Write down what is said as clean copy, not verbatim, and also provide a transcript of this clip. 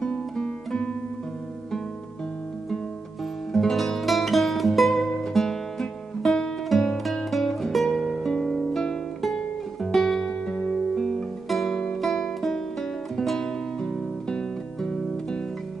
(no speech)